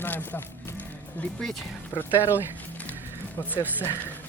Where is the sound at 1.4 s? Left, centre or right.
Centre.